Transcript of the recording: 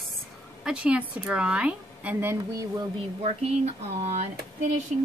A chance to dry, and then we will be working on finishing.